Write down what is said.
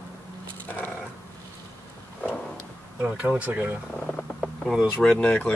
I don't know, it kind of looks like one of those redneck,